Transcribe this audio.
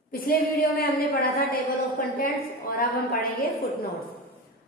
पिछले वीडियो में हमने पढ़ा था table of contents और अब हम पढ़ेंगे फुटनोट्स।